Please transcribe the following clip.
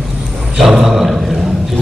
ကျောင်းသားကတည်းက